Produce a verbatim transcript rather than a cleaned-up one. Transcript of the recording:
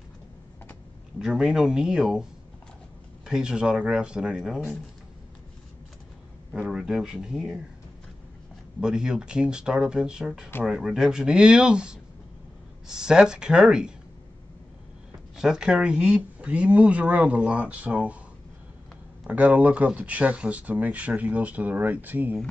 Jermaine O'Neal, Pacers autograph to ninety-nine. Got a redemption here. Buddy Hield King startup insert. All right, redemption is Seth Curry. Seth Curry, he, he moves around a lot, so I gotta look up the checklist to make sure he goes to the right team.